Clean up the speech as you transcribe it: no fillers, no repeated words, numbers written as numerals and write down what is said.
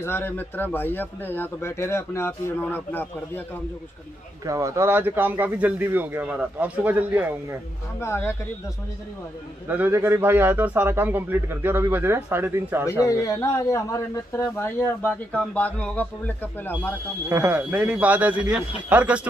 सारे मित्र हैं भाई अपने यहाँ तो बैठे रहे, अपने आप ही उन्होंने अपने आप कर दिया काम जो कुछ करना। क्या बात है। और आज काम काफी जल्दी भी हो गया हमारा, तो आप सुबह जल्दी आए होंगे? हाँ, मैं आ गया करीब 10 बजे करीब आ गया। 10 बजे करीब भाई आए थे और सारा काम कंप्लीट कर दिया। और अभी बज रहे हैं 3:30-4 भैया ये है ना, आगे हमारे मित्र हैं भाई है, बाकी काम बाद में होगा, पब्लिक का पहले हमारा काम होगा। नहीं नहीं, बात ऐसी नहीं है, हर कस्टमर।